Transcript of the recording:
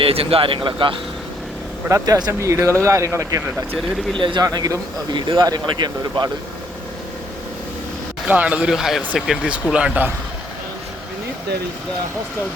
വില്ലേജും കാര്യങ്ങളൊക്കെ. ഇവിടെ അത്യാവശ്യം വീടുകൾ കാര്യങ്ങളൊക്കെ ഉണ്ട് കേട്ടോ. ചെറിയൊരു വില്ലേജ് ആണെങ്കിലും വീട് കാര്യങ്ങളൊക്കെ ഉണ്ട് ഒരുപാട്. കാണുന്നതൊരു ഹയർ സെക്കൻഡറി സ്കൂളാണ് കേട്ടോ. Beneath there is the hostel.